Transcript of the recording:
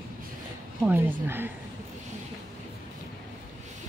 Ой, не знаю.